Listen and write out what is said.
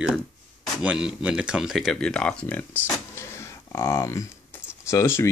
When to come pick up your documents. So this should be.